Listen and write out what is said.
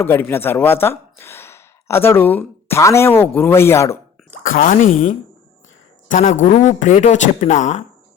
గడిపిన తరువాత అతడు తానే ఓ గురువయ్యాడు. కానీ తన గురువు ప్లేటో చెప్పిన